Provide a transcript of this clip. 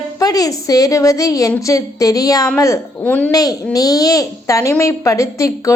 எப்படி சேருவது என்று தெரியாமல் உன்னை நீயே தனிமைப்படுத்திக்.